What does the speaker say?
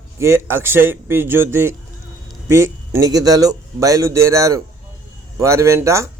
K Akshay, P Jyothi, P నిఖితలు బయలుదేరారు. వారి వెంట.